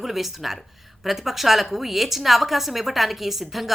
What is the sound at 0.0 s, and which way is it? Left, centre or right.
A woman's voice, centre.